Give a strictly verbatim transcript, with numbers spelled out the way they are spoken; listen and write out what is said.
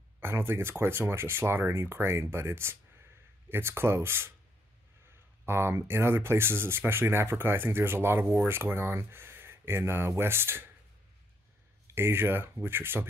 I don't think it's quite so much a slaughter in Ukraine, but it's it's close. Um, in other places, especially in Africa, I think there's a lot of wars going on in uh, West Asia, which some